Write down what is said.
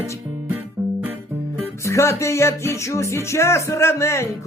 З хати я втічу сейчас раненько.